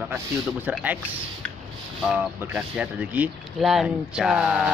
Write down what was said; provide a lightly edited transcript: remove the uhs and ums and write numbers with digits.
Terima kasih untuk Mr. X. Berkah sehat, rezeki lancar.